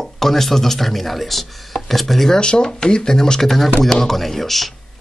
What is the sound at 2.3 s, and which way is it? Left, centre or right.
Speech, left.